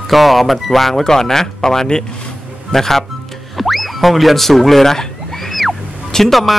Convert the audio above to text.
ก็เอามาวางไว้ก่อนนะประมาณนี้ นะครับ ห้องเรียนสูงเลยนะ ชิ้นต่อมา